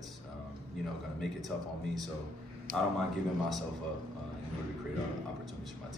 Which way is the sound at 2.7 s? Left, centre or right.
Right.